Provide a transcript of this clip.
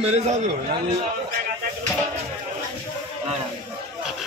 मेरे साथ ही होना।